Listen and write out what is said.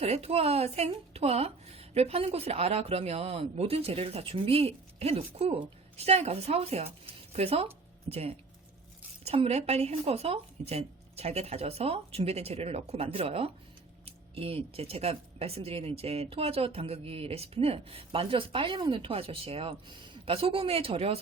토하 생 토하를 파는 곳을 알아 그러면 모든 재료를 다 준비해 놓고 시장에 가서 사오세요. 그래서 이제 찬물에 빨리 헹궈서 이제 잘게 다져서 준비된 재료를 넣고 만들어요. 이 이제 제가 말씀드리는 이제 토하젓 담그기 레시피는 만들어서 빨리 먹는 토하젓이에요. 그러니까 소금에 절여서.